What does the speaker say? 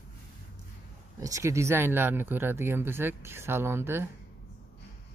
Ichki dizaynlarni ko'radigan bo'lsak, salonda.